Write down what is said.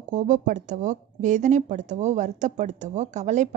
கோபப்படுத்தவோ, வேதனைப்படுத்தவோ, வருத்தப்படுத்தவோ, கவலை.